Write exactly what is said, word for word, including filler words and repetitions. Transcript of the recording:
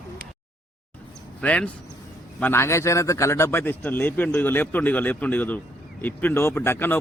Friends, మా నాగేశ్వర అయితే కళ్ళ డబ్బా అయితే ఇష్టం. లేపిండు, ఇగో లేపుతుండు, ఇగో లేపుతుండు, ఇగో చూడు. ఇప్పిండు, ఓపు డక్కన.